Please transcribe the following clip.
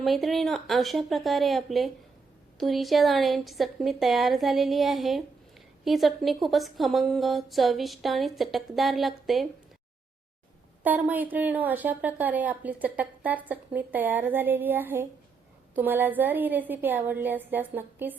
मैत्रिणींनो, अशा प्रकारे आपले तुरीच्या दाण्यांची चटणी तयार झालेली आहे. ही चटणी खूपच खमंग, चविष्ट आणि चटकदार लागते. तर मैत्रिणींनो, अशा प्रकारे आपली चटकदार चटणी तयार झालेली आहे. तुम्हाला जर ही रेसिपी आवडली असल्यास नक्कीच.